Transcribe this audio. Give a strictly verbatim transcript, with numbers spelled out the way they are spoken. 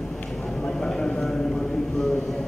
My partners are working for.